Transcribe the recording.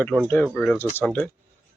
ఉంటే వీడియోలు చూస్తుంటే.